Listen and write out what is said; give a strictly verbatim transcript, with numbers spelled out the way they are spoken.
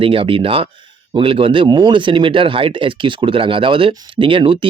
அப்படின்னா உங்களுக்கு வந்து மூணு centimetre height excuse கொடுக்குறாங்க. அதாவது நீங்கள் நூற்றி.